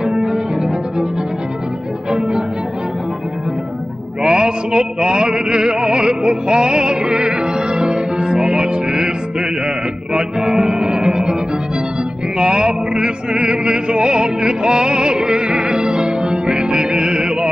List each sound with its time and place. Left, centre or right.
0.3 s cello: right
2.1 s music: centre
4.2 s chant: right
10.1 s music: centre
12.4 s music: right